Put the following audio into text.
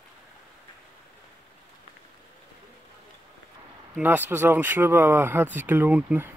Nass bis auf den Schlüpper, aber hat sich gelohnt, ne?